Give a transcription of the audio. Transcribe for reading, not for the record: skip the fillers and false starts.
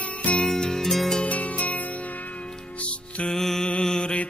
Story.